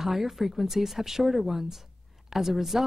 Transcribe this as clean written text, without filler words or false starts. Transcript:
Higher frequencies have shorter ones. As a result,